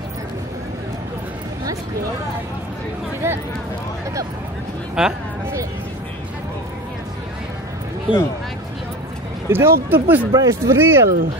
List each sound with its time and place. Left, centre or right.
3.2 s speech: right
5.0 s speech: centre
8.1 s speech: right
9.5 s speech: right
10.3 s speech: right